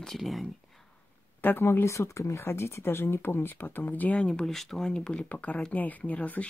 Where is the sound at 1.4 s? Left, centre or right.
Left.